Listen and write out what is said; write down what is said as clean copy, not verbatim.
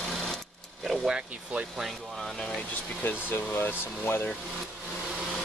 Got a wacky flight plan going on tonight just because of some weather.